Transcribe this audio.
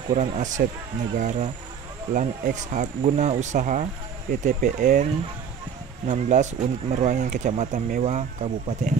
Pengukuran Aset Negara Lan Ex Hak Guna Usaha PTPN 16 Unit Meruangin Kecamatan Mewa, Kabupaten.